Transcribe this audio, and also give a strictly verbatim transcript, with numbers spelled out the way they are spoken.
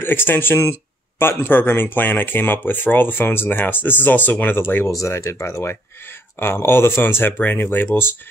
Extension button programming plan I came up with for all the phones in the house. This is also one of the labels that I did, by the way. Um, all the phones have brand new labels.